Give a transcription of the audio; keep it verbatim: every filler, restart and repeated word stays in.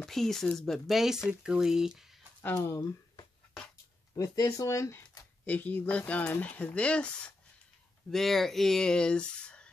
Pieces, but basically, um, with this one, if you look on this, there is